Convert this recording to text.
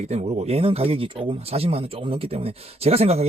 때문에 모르고, 얘는 가격이 조금 40만 원 조금 넘기 때문에 제가 생각하기에.